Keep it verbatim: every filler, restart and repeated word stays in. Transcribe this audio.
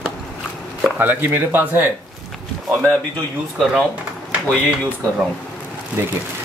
हालांकि मेरे पास है और मैं अभी जो यूज़ कर रहा हूँ वो ये यूज़ कर रहा हूँ। देखिए।